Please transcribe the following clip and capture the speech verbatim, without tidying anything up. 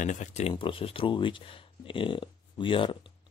Manufacturing process through which uh, we are.